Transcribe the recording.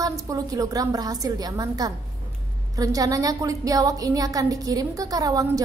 10 kg berhasil diamankan. Rencananya kulit biawak ini akan dikirim ke Karawang,